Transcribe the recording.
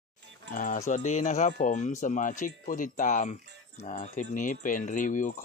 สวัสดีนะครับผมสมาชิกผู้ติดตามนะคลิปนี้เป็นรีวิว